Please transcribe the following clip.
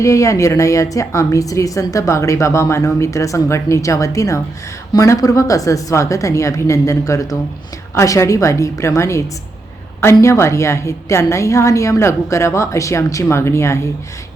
या निर्णयाचे आम्ही श्री संत बागडेबाबा मानवमित्र संघटनेच्या वतीनं मनपूर्वक असं स्वागत आणि अभिनंदन करतो. आषाढी वारीप्रमाणेच अन्य वारी आहेत, त्यांनाही हा नियम लागू करावा अशी आमची मागणी आहे.